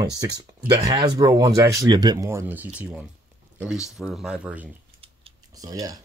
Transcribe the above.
6. The Hasbro one's actually a bit more than the TT one, at least for my version. So yeah.